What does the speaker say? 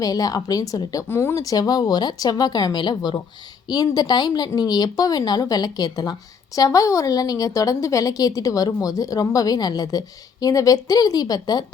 வேலை அப்படின்னு சொல்லிட்டு 3 செவ்வாய் ஓரை செவ்வாய்க்கிழமையில வரும். இந்த டைமில் நீங்கள் எப்போ வேணாலும் விளக்கேற்றலாம். செவ்வாய் ஓரையில் நீங்கள் தொடர்ந்து விளக்கேற்றிட்டு வரும்போது ரொம்பவே நல்லது. இந்த வெற்றிலை தீபத்தை